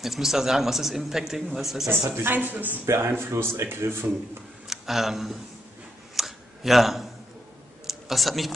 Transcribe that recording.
Jetzt müsst ihr sagen, was ist Impacting? Was heißt das? Das hat dich Einfluss. Beeinflusst, ergriffen. Ja. Was hat mich